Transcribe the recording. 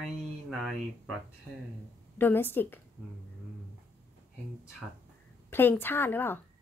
ในประเทศ Domestic อืมแห่งชาติ เพลงชาติหรือเปล่า?